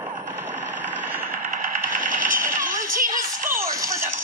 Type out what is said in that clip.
The blue team has scored for the